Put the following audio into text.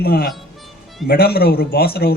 ನಿಮ್ಮ ಮೇಡಮ್ರವರು, ಬಾಸ್ರವರು.